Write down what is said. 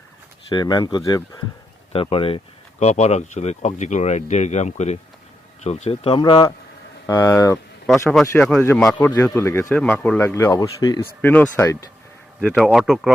সে mancozeb, তারপরে copper oxychloride 1.5 গ্রাম করে চলছে। তো আমরা পাশাপাশি এখন এই যে মাকড় যেহেতু লেগেছে, মাকড় লাগলে অবশ্যই স্পিনোসাইড, যেটা অটোক্রপ।